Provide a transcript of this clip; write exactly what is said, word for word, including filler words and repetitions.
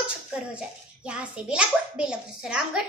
चक्कर हो जाते। यहाँ से बेलापुर, बेलापुर से रामगढ़।